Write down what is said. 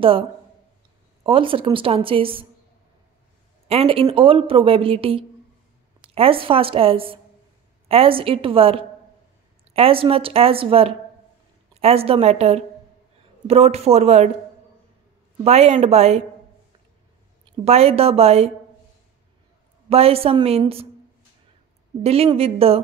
The all circumstances and in all probability, as fast as, as it were, as much as were, as the matter, brought forward, by and by, by the by, by some means, dealing with the.